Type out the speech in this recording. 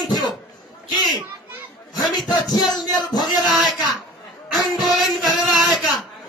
थियो कि हामी त जेल मेल भोगेर आएका, आन्दोलन गरेर आएका।